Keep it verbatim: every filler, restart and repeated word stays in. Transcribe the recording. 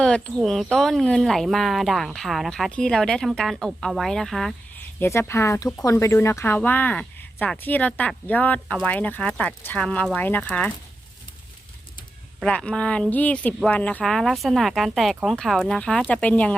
ปิดถุงต้นเงินไหลมาด่างขาวนะคะ ที่เราได้ทำการอบเอาไว้นะคะ เดี๋ยวจะพาทุกคนไปดูนะคะว่าจากที่เราตัดยอดเอาไว้นะคะ ตัดชำเอาไว้นะคะ ประมาณ ยี่สิบ วันนะคะ ลักษณะการแตกของเขานะคะ จะเป็นอย่าง